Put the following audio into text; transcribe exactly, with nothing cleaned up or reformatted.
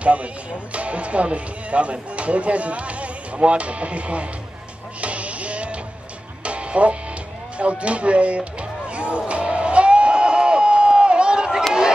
Coming. It's coming. Coming. Pay attention. I'm watching. Okay, quiet. Shh. Oh, El Dubre. Oh! Hold it together!